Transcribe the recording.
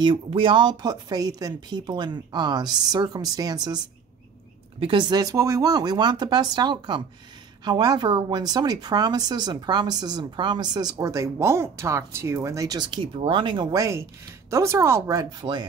We all put faith in people and circumstances because that's what we want. We want the best outcome. However, when somebody promises and promises and promises, or they won't talk to you and they just keep running away, those are all red flags.